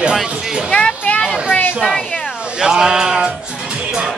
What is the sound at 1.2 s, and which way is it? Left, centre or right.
Music, centre.